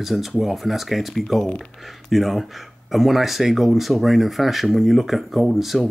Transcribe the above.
Represents wealth, and that's going to be gold, you know. And when I say gold and silver ain't in fashion, when you look at gold and silver